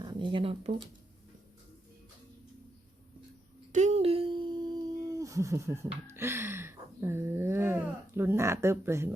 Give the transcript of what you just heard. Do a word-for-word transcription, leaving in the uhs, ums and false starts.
นี่ก็โน้ตบุ๊ก ดึงดึง เออ รุ่นหนาตึบเลยเห็นไหม